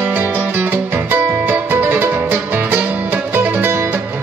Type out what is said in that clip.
(no speech)